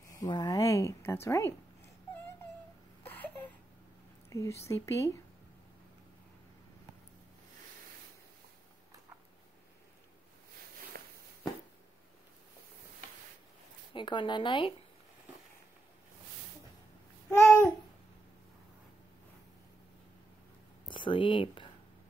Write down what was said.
Right, that's right. Are you sleepy? Are you going night-night? Sleep.